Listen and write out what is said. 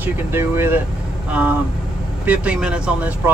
You can do with it. 15 minutes on this project.